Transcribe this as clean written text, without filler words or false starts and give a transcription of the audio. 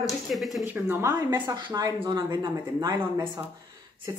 Wisst ihr, bitte nicht mit dem normalen Messer schneiden, sondern wenn dann mit dem Nylonmesser. Ist jetzt